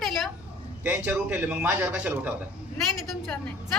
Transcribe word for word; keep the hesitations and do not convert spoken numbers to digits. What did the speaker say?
त्यांच्यावर उठेले, मग माझ्यावर कशाला उठवता? नाही नाही, तुमच्यावर नाही.